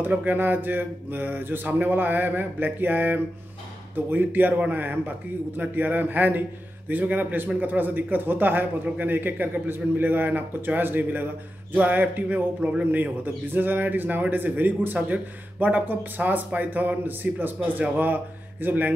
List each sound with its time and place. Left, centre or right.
0.0 s a man's voice: right